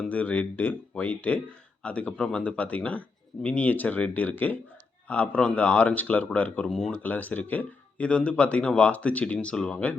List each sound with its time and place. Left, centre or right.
0.0 s speech: left